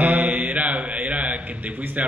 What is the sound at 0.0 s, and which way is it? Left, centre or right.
Mantra, right.